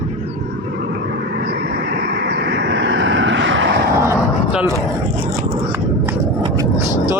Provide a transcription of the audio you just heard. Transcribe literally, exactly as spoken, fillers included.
ચલો. તો.